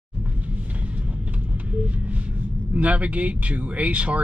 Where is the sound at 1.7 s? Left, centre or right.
Right.